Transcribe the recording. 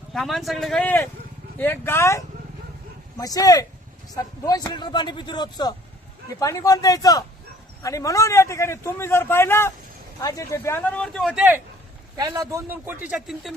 ह्या माणसाकडे गाई आहे. एक गाय म्हशी 200 लिटर पाणी पिते रोजचं. हे पाणी कोण द्यायचं? आणि म्हणून या ठिकाणी तुम्ही जर पाहिलं, आज जे बॅनरवरती होते त्यांना 2-2 कोटीच्या, 3-3.